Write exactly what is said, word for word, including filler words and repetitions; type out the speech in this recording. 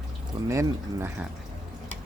ตัวเน้นนะฮะ